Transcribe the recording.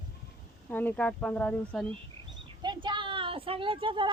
आणि 8-15 दिवसांनी. त्यांच्या सगळ्याच्या जरा.